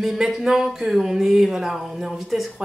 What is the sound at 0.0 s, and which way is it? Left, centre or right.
Speech, centre.